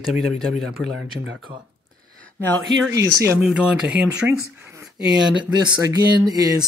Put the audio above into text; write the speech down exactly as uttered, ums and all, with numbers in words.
w w w dot brutal iron gym dot com. Now here you can see I moved on to hamstrings, and this again is